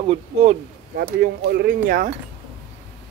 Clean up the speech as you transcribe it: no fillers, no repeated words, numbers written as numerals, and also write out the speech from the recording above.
Pagudpud. Pati yung oil ring niya.